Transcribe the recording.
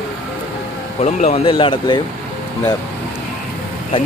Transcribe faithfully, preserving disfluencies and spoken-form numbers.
கொழும்புல வந்து எல்லா இடத்துலையும் இந்த.